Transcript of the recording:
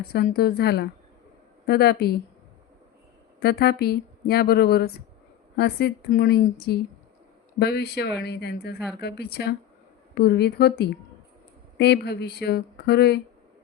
संतोष झाला. तथापि याबरोबरच असित मुनींची भविष्यवाणी त्यांचा सारखा पिच्छा पुरवीत होती. ते भविष्य खरे.